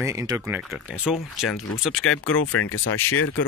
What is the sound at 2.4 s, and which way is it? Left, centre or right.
Speech, left.